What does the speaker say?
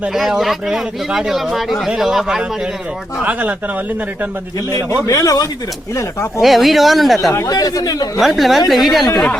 ಮೇಲೆ ಅವರೊಬ್ರು ಹೇಳಿದ್ರು ಗಾಡಿಯವರು ಮೇಲೆ ಹೋಗಲ್ಲ ಅಂತ ಹೇಳಿದ್ರೆ ಆಗಲ್ಲ ಅಂತ ನಾವು ಅಲ್ಲಿಂದ ರಿಟರ್ನ್ ಬಂದಿದ್ವಿ. ಮೇಲೆ ಹೋಗಿ ಮೇಲೆ ಹೋಗಿದ್ದೀರಾ? ಇಲ್ಲ ಇಲ್ಲ, ಟಾಪ್. ಏ, ವಿಡಿಯೋ ಆನ್ ಉಂಡತ? ಮಲ್ಪ್ಲೆ ಮಲ್ಪ್ಲೆ, ವಿಡಿಯೋ ಅನ್ಪ್ಲೆ.